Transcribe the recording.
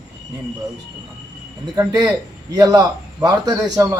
నేను భావిస్తున్నాను. ఎందుకంటే ఇవాళ భారతదేశంలో.